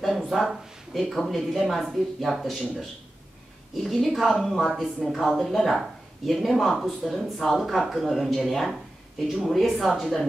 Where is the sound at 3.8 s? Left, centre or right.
Centre.